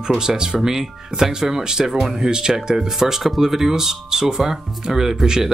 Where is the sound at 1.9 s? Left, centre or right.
Centre.